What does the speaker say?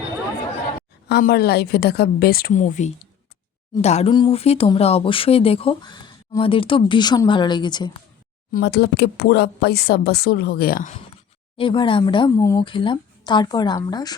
আমার লাইফে দেখা বেস্ট মুভি। দারুণ মুভি, তোমরা অবশ্যই দেখো। আমাদের তো ভীষণ ভালো লেগেছে। মতলব কে পুরা পয়সা বসুল হো গয়া। এবার আমরা মোমো খেলাম, তারপর আমরা।